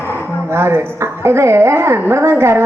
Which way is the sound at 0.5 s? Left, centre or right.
Right.